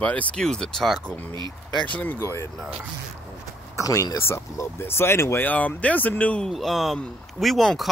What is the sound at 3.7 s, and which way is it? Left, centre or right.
Speech, left.